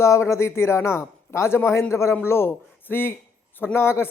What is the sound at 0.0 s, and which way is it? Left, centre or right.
Speech, left.